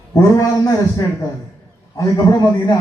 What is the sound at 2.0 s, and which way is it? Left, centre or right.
Speech, left.